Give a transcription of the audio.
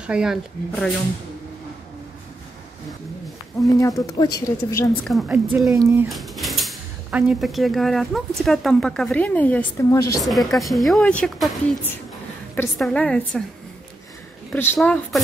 Хаяль район. У меня тут очередь в женском отделении. Они такие говорят, ну, у тебя там пока время есть, ты можешь себе кофеечек попить. Представляете? Пришла в